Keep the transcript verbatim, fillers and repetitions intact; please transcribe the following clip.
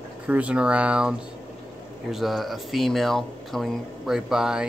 Cruising around. Here's a, a female coming right by.